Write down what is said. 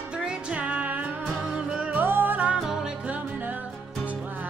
Three times, Lord, I'm only coming up twice.